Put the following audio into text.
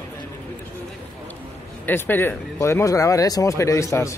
Podemos grabar, ¿eh? Somos periodistas.